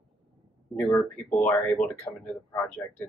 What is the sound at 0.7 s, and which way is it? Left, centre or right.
Speech, centre.